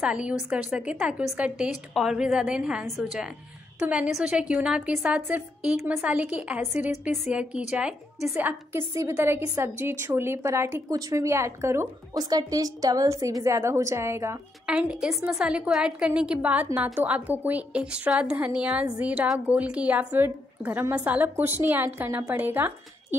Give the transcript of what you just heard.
मसाले यूज़ कर सके ताकि उसका टेस्ट और भी ज़्यादा इन्हेंस हो जाए। तो मैंने सोचा क्यों ना आपके साथ सिर्फ एक मसाले की ऐसी रेसिपी शेयर की जाए जिसे आप किसी भी तरह की सब्जी, छोले, पराठे कुछ में भी ऐड करो, उसका टेस्ट डबल से भी ज़्यादा हो जाएगा। एंड इस मसाले को ऐड करने के बाद ना तो आपको कोई एक्स्ट्रा धनिया, ज़ीरा, गोलकी या फिर गरम मसाला कुछ नहीं ऐड करना पड़ेगा। ये